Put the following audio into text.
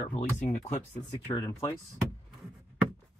Releasing the clips that secure it in place.